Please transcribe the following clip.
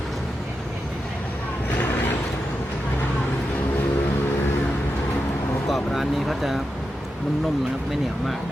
หมูกรอบร้านนี้เขาจะ นุ่มๆนะครับ ไม่เหนียวมาก